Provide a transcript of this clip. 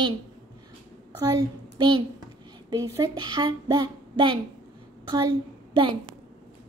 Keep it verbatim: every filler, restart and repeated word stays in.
قلب بالفتحة ب بن، قلبا.